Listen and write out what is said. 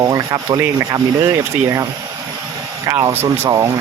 นะครับ ตัวเลขนะครับมีเด้อ FC นะครับ 902